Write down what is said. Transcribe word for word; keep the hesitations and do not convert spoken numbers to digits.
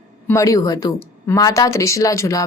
મળ્યું હતું. માતા ત્રિશલા ઝુલાવે.